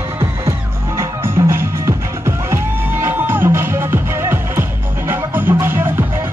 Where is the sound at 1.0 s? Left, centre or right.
Right.